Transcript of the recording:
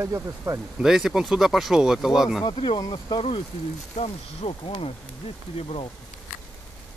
Пойдет и станет. Да если бы он сюда пошел, это ладно. вон, Смотри, он на вторую там сжег, вон он здесь перебрался.